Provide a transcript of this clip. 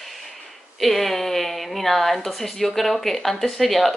Ni nada. Entonces yo creo que antes sería